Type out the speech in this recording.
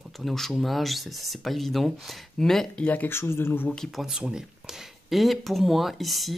Quand on est au chômage, c'est pas évident, mais il y a quelque chose de nouveau qui pointe son nez. Et pour moi, ici,